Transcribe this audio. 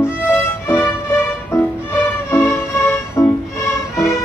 (no speech)